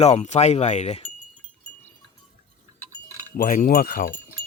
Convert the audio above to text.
ล้อมไฟไว้เด้ บ่ให้งัวเข้า